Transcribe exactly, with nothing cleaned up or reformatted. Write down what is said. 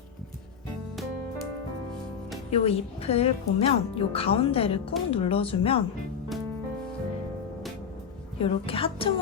요 잎을 보면 요 가운데를 꾹 눌러주면 이렇게 하트.